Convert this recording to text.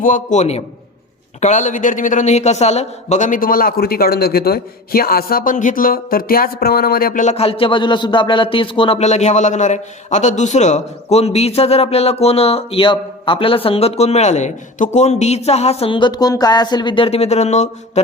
व कोन एफ. कळालं विद्यार्थी मित्रांनो, हे कसं आलं? बघा, मी तुम्हाला आकृती काढून दाखवतोय. हे असं आपण घेतलं तर त्याच प्रमाणामध्ये आपल्याला खालच्या बाजूला सुद्धा आपल्याला तेच कोन आपल्याला घ्यावा लागणार आहे. आता दुसरं, कोन बीचा जर आपल्याला कोन एफ आपल्याला संगत कोन मिळाले, तो कोन डीचा हा संगत कोन काय असेल विद्यार्थी मित्रांनो? तर